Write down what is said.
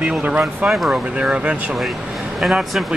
Be able to run fiber over there eventually, and not simply